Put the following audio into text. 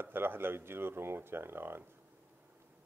حتى الواحد لو يديله الريموت يعني لو عنده.